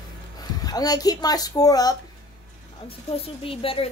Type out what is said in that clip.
I'm gonna keep my score up. I'm supposed to be better.